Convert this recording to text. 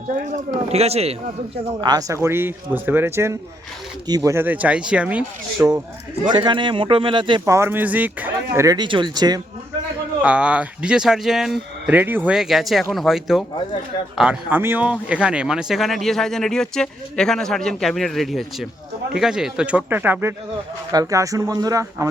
ঠিক আছে, আশা করি বুঝতে পেরেছেন কি বোঝাতে চাইছি আমি। তো সেখানে মোটো মেলাতে power music ready চলছে, আর DJ surgeon ready হয়ে গেছে এখন হয়তো। আর আমিও এখানে, মানে সেখানে DJ surgeon ready হচ্ছে, এখানে surgeon cabinet ready হচ্ছে, ঠিক আছে। তো ছোট্ট একটা আপডেট, কালকে আসুন বন্ধুরা।